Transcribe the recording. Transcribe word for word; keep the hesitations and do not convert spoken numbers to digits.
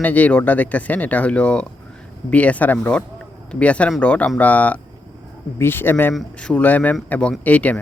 যে রডটা দেখতেছেন, এটা হইলো বিএসআরএম রড। তো বিএসআরএম রড আমরা বিশ এম এম, ষোলো এম এম এবং eight M M.